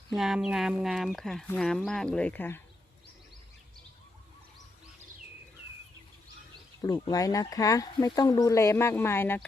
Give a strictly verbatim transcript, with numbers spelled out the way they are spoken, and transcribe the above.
งามงามงามค่ะ งามมากเลยค่ะ ปลูกไว้นะคะ ไม่ต้องดูแลมากมายนะคะ